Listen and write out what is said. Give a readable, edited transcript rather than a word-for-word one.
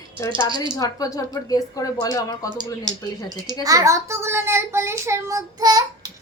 তবে তাড়াতাড়ি ঝটপট ঝটপট গেস করে বলো আমার কতগুলো নেল পালিশ আছে, ঠিক আছে? আর অতগুলো নেল পালিশের মধ্যে।